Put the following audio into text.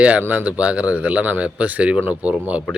அண்ணாந்து பார்க்குறது, இதெல்லாம் நம்ம எப்போ சரி பண்ண போகிறோமோ அப்படி.